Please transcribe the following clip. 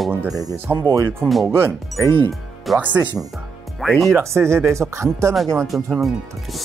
여러분들에게 선보일 품목은 A 락셋입니다. A 락셋에 대해서 간단하게만 좀 설명 좀 부탁드릴게요.